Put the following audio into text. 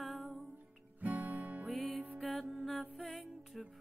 We've got nothing to